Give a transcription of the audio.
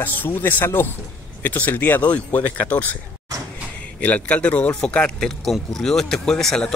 Su desalojo. Esto es el día de hoy, jueves 14. El alcalde Rodolfo Carter concurrió este jueves a la